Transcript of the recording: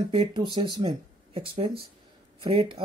Paid to salesman expense, freight.